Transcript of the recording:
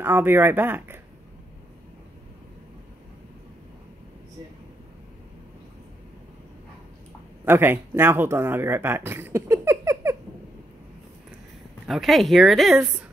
I'll be right back. Okay, now hold on, I'll be right back. Okay, here it is.